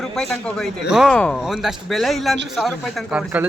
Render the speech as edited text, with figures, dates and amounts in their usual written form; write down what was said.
ರೂಪಾಯಿ ತನಕ ಹೋಗೈತೆ. ಒಂದಷ್ಟು ಬೆಲೆ ಇಲ್ಲ ಅಂದ್ರೆ 1,000 ರೂಪಾಯಿ ತನಕ. ನಾನು.